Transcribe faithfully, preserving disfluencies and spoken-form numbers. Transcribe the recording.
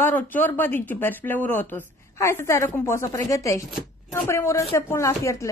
Doar o ciorbă din ciuperci pleurotus. Hai să-ți arăt cum poți să o pregătești. În primul rând se pun la fiert.